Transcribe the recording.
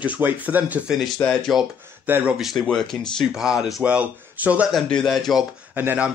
Just wait for them to finish their job. They're obviously working super hard as well. So let them do their job, and then I'm